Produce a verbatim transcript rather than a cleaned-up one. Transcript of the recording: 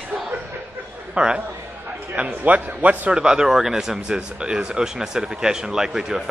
All right. And what, what sort of other organisms is, is ocean acidification likely to affect?